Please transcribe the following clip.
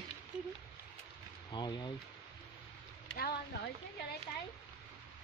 Thôi ơi. Đâu anh đội xếp vô đây cây.